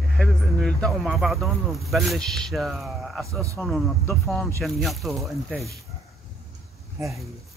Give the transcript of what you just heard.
حابب انه يلتقوا مع بعضهم وبلش اقصقصهم ونظفهم مشان يعطوا إنتاج. ها هي.